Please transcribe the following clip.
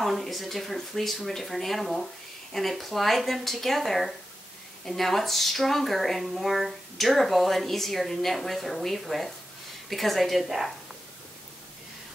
Is a different fleece from a different animal, and I plied them together, and now it's stronger and more durable and easier to knit with or weave with because I did that.